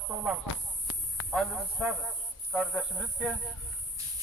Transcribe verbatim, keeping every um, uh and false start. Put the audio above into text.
Olan Ali Uçar kardeşimiz ki.